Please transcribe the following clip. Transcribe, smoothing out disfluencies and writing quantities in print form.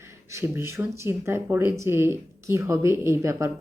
সে ভীষণ চিন্তায় পড়ে যে কি হবে এই ব্যাপার।